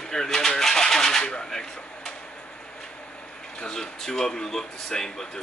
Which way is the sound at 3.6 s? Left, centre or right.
Centre.